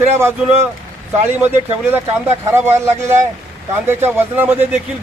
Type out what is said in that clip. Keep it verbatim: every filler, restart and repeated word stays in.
दुसऱ्या बाजूनं चाळीमध्ये ठेवलेला कांदा खराब व्हायला लागलेला आहे. कांद्याच्या वजनामध्ये देखील.